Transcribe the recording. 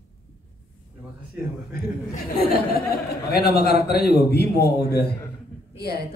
Terima kasih ya, Mbak. Makanya nama karakternya juga Bimo udah. Iya, itu.